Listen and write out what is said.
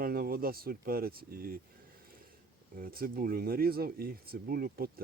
Вода, соль, перець і цибулю нарізав і цибулю потер.